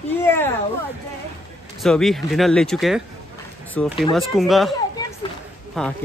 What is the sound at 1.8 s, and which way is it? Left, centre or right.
Speech, centre.